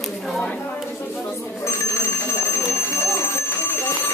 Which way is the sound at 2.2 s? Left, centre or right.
Left.